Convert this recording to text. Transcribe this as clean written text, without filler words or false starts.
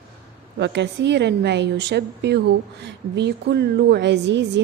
وكثيرا ما يشبه بي كل عزيز.